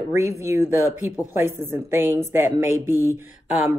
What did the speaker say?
Review the people, places, and things that may be